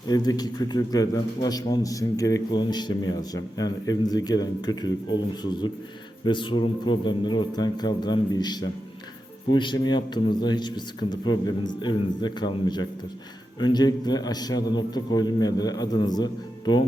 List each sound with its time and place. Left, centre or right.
0.1 s a man's voice: centre